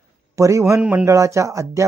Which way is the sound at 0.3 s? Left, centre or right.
Right.